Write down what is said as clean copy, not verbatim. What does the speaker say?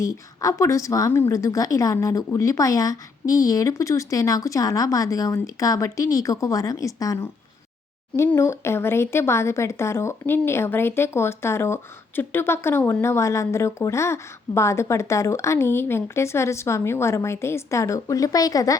అప్పుడు స్వామి మృదుగా ఇలా అన్నాడు, ఉల్లిపాయ, నీ ఏడుపు చూస్తే నాకు చాలా బాధగా ఉంది. కాబట్టి నీకు ఒక వరం ఇస్తాను. నిన్ను ఎవరైతే బాధ పెడతారో, నిన్ను ఎవరైతే కోస్తారో చుట్టుపక్కన ఉన్న వాళ్ళందరూ కూడా బాధపడతారు అని వెంకటేశ్వర స్వామి వరం అయితే ఇస్తాడు. ఉల్లిపాయ కదా.